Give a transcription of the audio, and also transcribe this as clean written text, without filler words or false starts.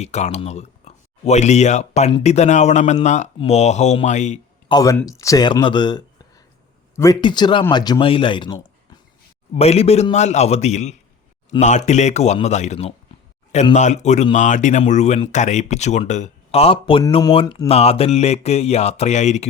ഈ കാണുന്നത്. വലിയ പണ്ഡിതനാവണമെന്ന മോഹവുമായി അവൻ ചേർന്നത് വെട്ടിച്ചിറ മജ്മയിലായിരുന്നു. ബലിപെരുന്നാൾ അവധിയിൽ നാട്ടിലേക്ക് വന്നതായിരുന്നു. എന്നാൽ ഒരു നാടിനെ മുഴുവൻ കരയിപ്പിച്ചുകൊണ്ട് ആ പൊന്നുമോൻ നാഥനിലേക്ക് യാത്രയായിരിക്കും.